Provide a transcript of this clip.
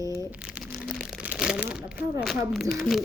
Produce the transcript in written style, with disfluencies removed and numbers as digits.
Ba no da phau ra phau bung